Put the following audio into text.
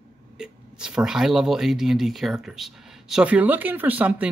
It's for high-level AD&D characters. So if you're looking for something